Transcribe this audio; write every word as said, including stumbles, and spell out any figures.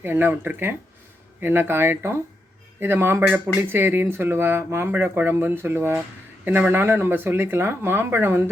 எண்ணெய் விட்டுருக்கேன். எண்ணெய் காயட்டும். இதை மாம்பழ புளிச்சேரின்னு சொல்லுவாள், மாம்பழ குழம்புன்னு சொல்லுவாள், என்ன வேணாலும் நம்ம சொல்லிக்கலாம். மாம்பழம் வந்து.